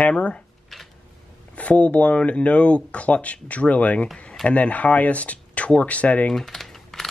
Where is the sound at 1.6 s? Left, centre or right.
Left.